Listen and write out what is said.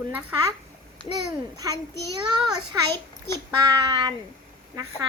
นะคะ1ทันจิโร่ใช้กี่ปานนะคะ